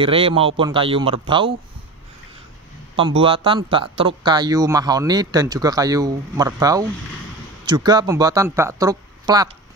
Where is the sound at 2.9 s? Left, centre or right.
Centre.